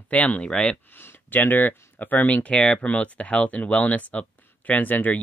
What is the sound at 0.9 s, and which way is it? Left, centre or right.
Speech, left.